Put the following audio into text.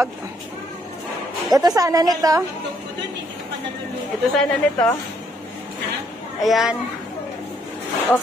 Ito sana nito. Ito sana nito. Ayan.